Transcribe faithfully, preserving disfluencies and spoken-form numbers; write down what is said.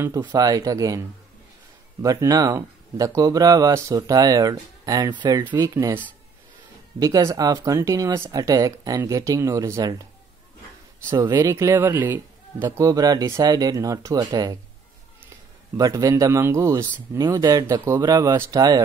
To fight again. But now the cobra was so tired and felt weakness because of continuous attack and getting no result. So very cleverly the cobra decided not to attack. But when the mongoose knew that the cobra was tired,